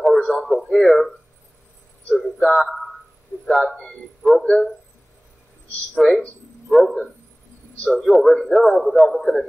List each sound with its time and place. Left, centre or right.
0.0 s a sound: centre
2.0 s a man's voice: centre
5.9 s a man's voice: centre